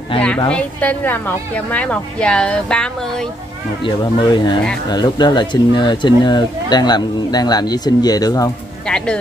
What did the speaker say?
Ai báo? Hay tin là 1 giờ mai, 1 giờ 30. 1 giờ 30 hả? Dạ. Là lúc đó là xin đang làm gì, xin về được không? Dạ được.